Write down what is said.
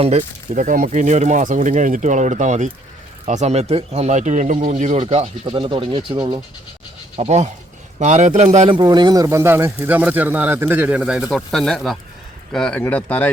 ഉണ്ട്. ഇതൊക്കെ നമുക്ക് ഇനി ഒരു മാസം കൂടി കഴിഞ്ഞിട്ട് വിളവെടുത്താൽ മതി. ആ സമയത്ത് നന്നായിട്ട് വീണ്ടും പ്രൂൺ ചെയ്ത് കൊടുക്കുക. ഇപ്പം തന്നെ തുടങ്ങി വെച്ചതുള്ളൂ. അപ്പോൾ നാരകത്തിൽ എന്തായാലും പ്രൂണിങ് നിർബന്ധമാണ്. ഇത് നമ്മുടെ ചെറുനാരകത്തിന്റെ ചെടിയാണ്. അതിന്റെ തൊട്ടന്നെ ഇതാ ഇങ്ങോട്ട് എത്താറായി.